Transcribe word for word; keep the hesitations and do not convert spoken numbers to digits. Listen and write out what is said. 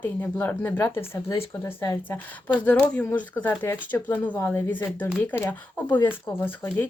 І не брати все близько до серця. По здоров'ю можу сказати, якщо планували візит до лікаря, обов'язково сходіть.